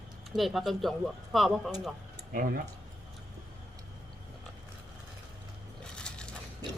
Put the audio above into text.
ได้ผักกันจองลวก พ่อบ่ผักกันจอง เอาเนาะ